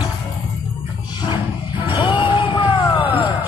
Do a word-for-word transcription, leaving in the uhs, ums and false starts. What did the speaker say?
Home run!